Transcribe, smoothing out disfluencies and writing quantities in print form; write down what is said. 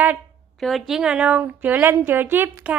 ชื่อจริงอะน้อง ชื่อเล่นชื่อจิ๊บค่